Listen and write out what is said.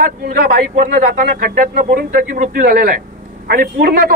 मुलगा बाईकवरनं जाताना खड्ड्यातनं पडून त्याची मृत्यू झालेला आहे आणि पूर्ण तो.